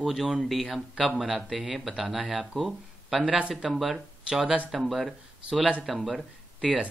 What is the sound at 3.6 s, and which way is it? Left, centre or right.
Speech, centre.